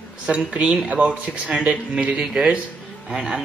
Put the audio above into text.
Some cream, about 600 milliliters, and I'm